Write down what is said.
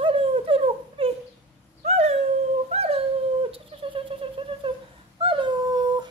Hello, hello, hello.